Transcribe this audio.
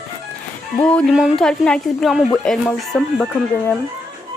Bu limonlu tarifini herkes biliyor ama bu elmalısı. Bakın deneyelim.